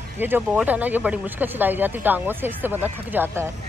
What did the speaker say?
ये जो बोट है ना, ये बड़ी मुश्किल चलाई जाती टांगों से, इससे बंदा थक जाता है।